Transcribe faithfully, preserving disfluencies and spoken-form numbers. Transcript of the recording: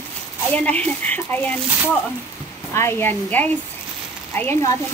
Ayan, ayan, ayan po. Ayan guys. Ayan yung ating